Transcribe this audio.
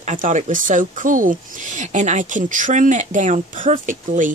I thought it was so cool, and I can trim that down perfectly.